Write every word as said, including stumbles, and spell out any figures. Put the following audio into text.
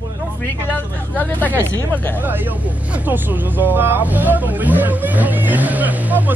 Não fica, já, já devia estar cá em cima, cara. Olha aí, eu vou. Não estão sujas, ó. Não, não, estão limpas.